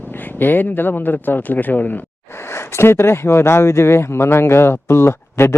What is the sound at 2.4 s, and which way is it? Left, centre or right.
Speech, left.